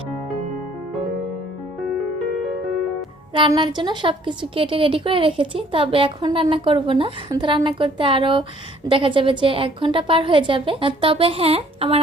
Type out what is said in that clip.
রান্নার জন্য সব কিছু কেটে রেডি করে রেখেছি, তবে এখন রান্না করব না। তো রান্না করতে আরও দেখা যাবে যে 1 ঘন্টা পার হয়ে যাবে। তবে হ্যাঁ, আমার